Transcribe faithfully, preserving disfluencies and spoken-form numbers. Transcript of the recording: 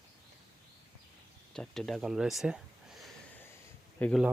চারটে ড্রাগন রয়েছে। এগুলো।